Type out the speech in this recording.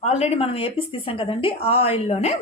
Already మనం APC తీసాం కదండి, ఆ ఆయిల్లోనే.